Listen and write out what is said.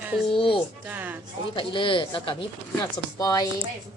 พลู จ้า มีผักอีเลิศแล้วก็มียอดสมปอย